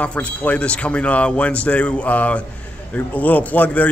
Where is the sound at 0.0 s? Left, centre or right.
Left.